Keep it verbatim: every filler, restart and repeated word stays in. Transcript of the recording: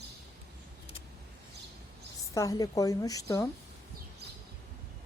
Stahli koymuştum.